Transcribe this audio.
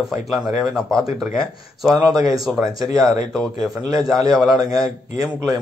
ஃபைட்லாம் நிறையவே நான் பார்த்துக்கிட்டு இருக்கேன். ஸோ அதனால தான் கைஸ் சொல்கிறேன், சரியா? ரைட், ஓகே, ஃப்ரெண்ட்லியாக ஜாலியாக விளாடுங்க. கேமுக்குள்ளே.